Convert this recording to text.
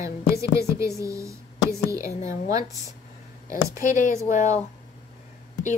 I'm busy, busy, busy, busy, and then once it's payday as well.